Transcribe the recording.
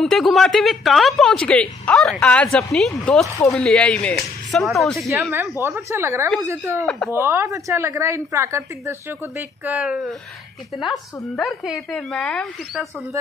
घूमते घुमाते हुए कहाँ पहुँच गए और आज अपनी दोस्त को भी ले आई मैं, संतोष जी। मैम बहुत अच्छा लग रहा है मुझे तो, बहुत अच्छा लग रहा है इन प्राकृतिक दृश्यों को देखकर। कितना सुंदर खेत है मैम, कितना सुंदर।